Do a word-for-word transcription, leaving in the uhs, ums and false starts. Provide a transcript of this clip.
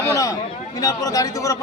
না কেনার পর গাড়িতে করে।